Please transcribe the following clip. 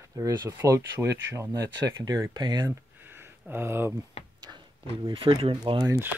There is a float switch on that secondary pan. The refrigerant lines